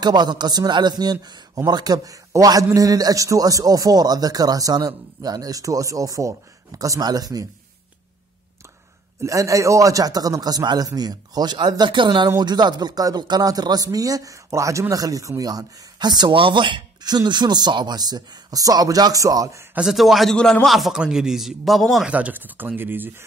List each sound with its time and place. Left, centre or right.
0.0 s a man's voice: right
9.2 s a man's voice: right
11.7 s speech: right
12.4 s a man's voice: right
19.8 s a man's voice: centre
22.0 s speech: centre